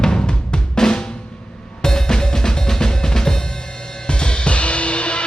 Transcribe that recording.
(no speech)